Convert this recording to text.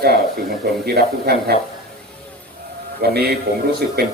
ก็สื่อมวลชนที่รักทุกท่านครับ วันนี้ผมรู้สึกเป็น